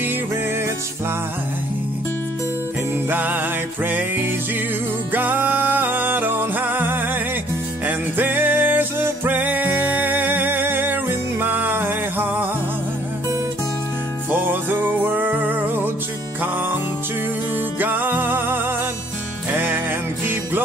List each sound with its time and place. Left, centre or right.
3.1 s music: right
14.3 s music: right
17.7 s music: right